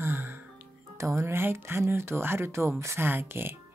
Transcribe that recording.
또 오늘 하루도 무사하게.